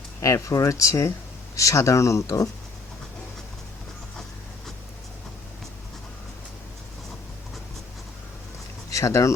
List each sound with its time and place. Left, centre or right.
0.2 s speech: left
8.9 s speech: left